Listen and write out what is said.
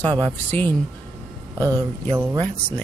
Time I've seen a yellow rat snake.